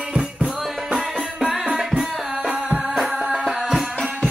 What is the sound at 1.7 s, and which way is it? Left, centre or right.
Tabla, centre.